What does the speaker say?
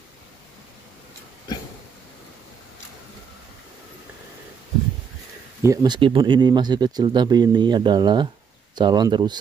Ya, meskipun ini masih kecil, tapi ini adalah calon terus.